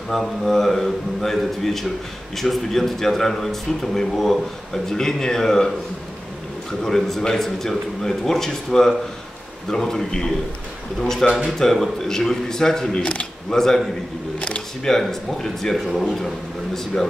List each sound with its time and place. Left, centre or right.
0.1 s a man's voice: centre
6.8 s a man's voice: centre
13.0 s camera: left
13.6 s a man's voice: centre
14.4 s camera: left
14.9 s speech: centre